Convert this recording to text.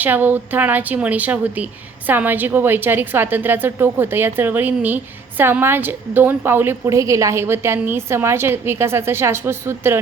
व उत्थानाची मनीषा होती. सामाजिक व वैचारिक स्वातंत्र्याचं टोक होतं. या चळवळींनी समाज दोन पावले पुढे गेला आहे व त्यांनी समाज विकासाचं शाश्वत सूत्र.